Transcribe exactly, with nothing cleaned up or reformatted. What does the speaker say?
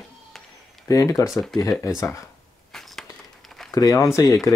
Paint कर सकते हैं ऐसा क्रेयॉन से ये।